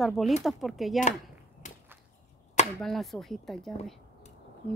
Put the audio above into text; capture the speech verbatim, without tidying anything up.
Arbolitos porque ya ahí van las hojitas, ya ves.